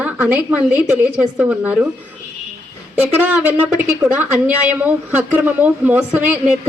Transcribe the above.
అనేక మంది తెలియచేస్తూ ఉన్నారు. ఎక్కడ విన్నప్పటికీ కూడా అన్యాయము, అక్రమము, మోసమే.